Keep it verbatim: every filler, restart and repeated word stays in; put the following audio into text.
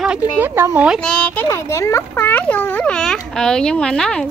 Thôi chiếc dép đâu muội? Nè, cái này để móc khóa vô nữa nè. Ừ, nhưng mà nó.